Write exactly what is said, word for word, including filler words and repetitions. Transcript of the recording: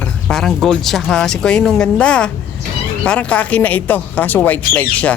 Parang gold siya, mga singko. Ayun, ang ganda. Parang kaki na ito, kaso white flight siya.